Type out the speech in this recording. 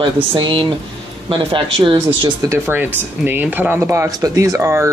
By the same manufacturers, it's just the different name put on the box, but these are